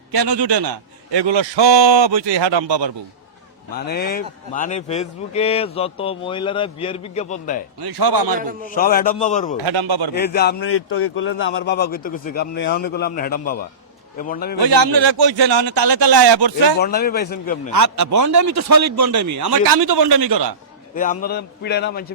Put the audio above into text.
কেন জুটে না? এগুলো সব হইছে হ্যাডাম বাবার বউ। মানে মানে ফেসবুকে যত মহিলারা বিয়ের বিজ্ঞাপন দেয়, মানে সব আমার বউ। সব হ্যাডাম বাবার বউ। হ্যাডাম বাবার বউ। এই যে আপনি একটু আগে করলেন যে আমার বাবা কইতে কিছু, আপনি এখন করলেন আপনি হ্যাডাম বাবা, এই বন্ডামি ওই যে আপনারা কইছেন, মানে তালে তালে আয়া পড়ছে। এই বন্ডামি পাইছেন কেমনে? বন্ডামি তো সলিড বন্ডামি, আমার কামই তো বন্ডামি করা। এই আপনারা পিড়ায় না মানুষ?